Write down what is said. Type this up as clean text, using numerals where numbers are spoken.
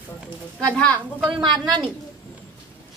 गधा, हमको कभी मारना नहीं।